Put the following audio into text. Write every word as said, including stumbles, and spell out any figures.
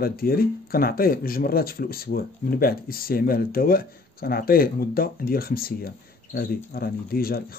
ديالي كنعطيه جوج مرات في الأسبوع. من بعد استعمال الدواء كنعطيه مده ديال خمس أيام. هذه راني déjà.